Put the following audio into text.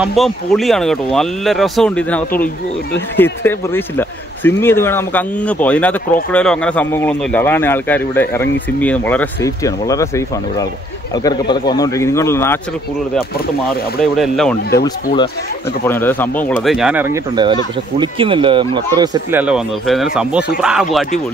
സംഭവം പൊളിയാണ് കേട്ടോ, നല്ല രസമുണ്ട് ഇതിനകത്തോട്. അയ്യോ, ഇത്രയും പ്രതീക്ഷയില്ല. സ്വിം ചെയ്ത് വേണം നമുക്ക് അങ്ങ് പോകാം. ഇതിനകത്ത് ക്രോക്കഡൈലോ അങ്ങനെ സംഭവങ്ങളൊന്നുമില്ല. അതാണ് ആൾക്കാർ ഇവിടെ ഇറങ്ങി സ്വിം ചെയ്യുന്നത്. വളരെ സേഫ്റ്റിയാണ്, വളരെ സേഫാണ് ഇവിടെ. ആൾക്കാരൊക്കെ പതൊക്കെ വന്നുകൊണ്ടിരിക്കും. നിങ്ങളുടെ നാച്ചുറൽ പൂളുകൾ അപ്പുറത്ത് മാറി അവിടെ ഇവിടെ എല്ലാം ഉണ്ട്. ഡെവിൾസ് പൂള് എന്നൊക്കെ പറഞ്ഞിട്ട് അത് സംഭവം കൊള്ളത്. ഞാൻ ഇറങ്ങിയിട്ടുണ്ട് ഏതായാലും, പക്ഷേ കുളിക്കുന്നില്ല. നമ്മൾ അത്ര സെറ്റിലല്ല വന്നത്. പക്ഷേ ഏതായാലും സംഭവം സൂപ്പർ. അടിപൊളി.